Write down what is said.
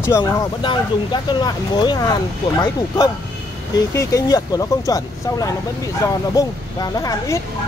Trường họ vẫn đang dùng các cái loại mối hàn của máy thủ công, thì khi cái nhiệt của nó không chuẩn, sau này nó vẫn bị giòn và bung và nó hàn ít.